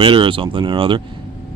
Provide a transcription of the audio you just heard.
Twitter or something or other.